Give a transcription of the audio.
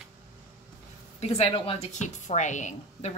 Because I don't want it to keep fraying. The